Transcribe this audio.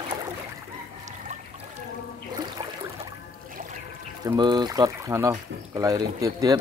ចាំមើលគាត់ខាងនោះកន្លែងរៀងទៀបទៀប។